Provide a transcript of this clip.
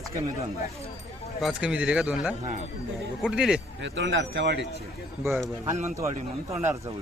कमी दोनदा. पाच कमी दिले का दोनला? हा. बरं, कुठे दिले? हे तोंडारच्या वाडीचे. बरं बरं. हनुमंतवाडी म्हणून तोंडारचं.